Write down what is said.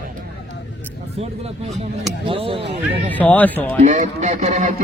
6 6।